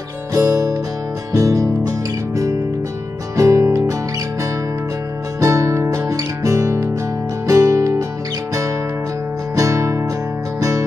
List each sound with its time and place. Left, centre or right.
0.3 s music: right
5.4 s music: right
9.6 s music: right